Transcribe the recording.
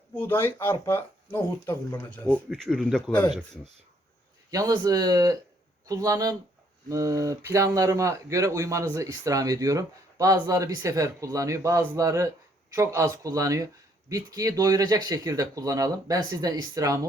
Buğday, arpa, nohutta kullanacağız. O üç üründe kullanacaksınız. Yalnız kullanım planlarıma göre uymanızı istirham ediyorum. Bazıları bir sefer kullanıyor, bazıları çok az kullanıyor. Bitkiyi doyuracak şekilde kullanalım. Ben sizden istirham.